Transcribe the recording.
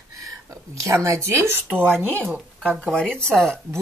Я надеюсь, что они, как говорится,